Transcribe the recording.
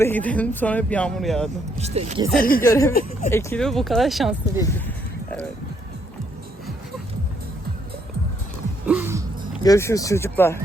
Gidelim, sonra hep yağmur yağdı. İşte Gezer'in görevi ekibi bu kadar şanslı değil. Evet. Görüşürüz çocuklar.